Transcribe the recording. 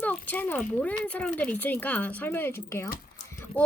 채널 모르는 사람들이 있으니까 설명해 줄게요.